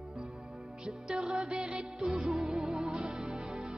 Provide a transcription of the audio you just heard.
Je te reverrai toujours.